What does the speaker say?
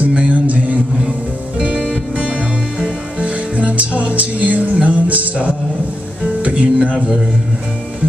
Demanding. And I talk to you nonstop, but you never.